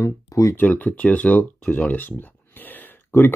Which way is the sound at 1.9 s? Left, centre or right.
Left.